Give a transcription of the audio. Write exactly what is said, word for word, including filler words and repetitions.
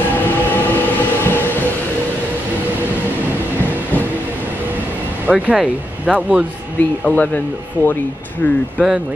Okay, that was the eleven forty-two Burnley.